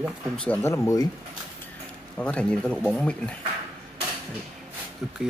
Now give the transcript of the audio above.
Khung sườn rất là mới. Và có thể nhìn cái độ bóng mịn này. Đấy, cực kỳ.